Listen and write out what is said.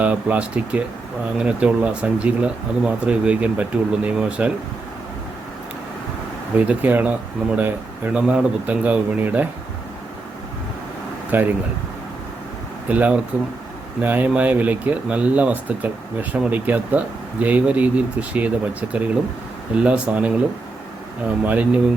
Plastic അങ്ങനത്തെയുള്ള സഞ്ചികൾ അത് മാത്രമേ ഉപയോഗിക്കാൻ പറ്റുള്ളൂ നിയമവശാൽ. അപ്പോൾ ഇതൊക്കെയാണ് നമ്മുടെ ഇടനാട് പുത്തൻകാവ് വിപണിയുടെ കാര്യങ്ങൾ. എല്ലാവർക്കും ന്യായമായ വിലയ്ക്ക് നല്ല വസ്തുക്കൾ, വിഷമടിക്കാത്ത ജൈവ രീതിയിൽ കൃഷി ചെയ്ത പച്ചക്കറികളും എല്ലാ സാധനങ്ങളും മാലിന്യവും.